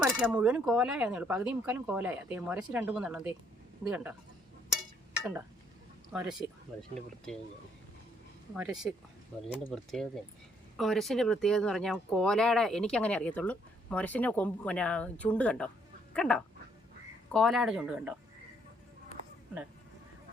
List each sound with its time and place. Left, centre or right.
0.0 s speech: centre
5.2 s speech: centre
8.5 s speech: centre